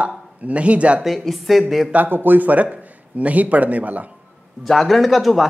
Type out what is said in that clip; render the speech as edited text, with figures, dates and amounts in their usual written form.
नहीं जाते, इससे देवता को कोई फर्क नहीं पड़ने वाला। जागरण का जो